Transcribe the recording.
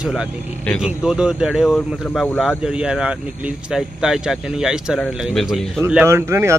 اولادیں کی۔ بالکل۔ ایک ایک دو دو دیہاڑے اور مطلب اولاد جیڑی ہے نا نکلی، تائے چاچے نے یا اس طرح نے لگے۔ بالکل۔ مطلب ڈانٹنے نی۔